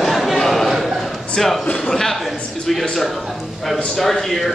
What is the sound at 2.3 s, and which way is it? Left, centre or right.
Speech, left.